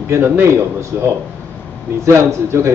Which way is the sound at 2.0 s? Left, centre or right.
Right.